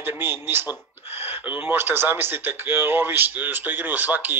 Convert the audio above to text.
Mi nismo, možete zamislite, ovi što igraju svaki